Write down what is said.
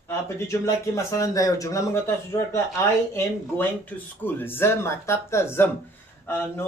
په دې جمله کې مثلا دا یو جمله موږ تاسو جوړ کړه، I am going to school، زه مکتب ته ځم. نو.